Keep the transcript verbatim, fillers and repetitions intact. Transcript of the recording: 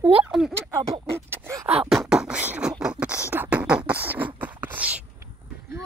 What?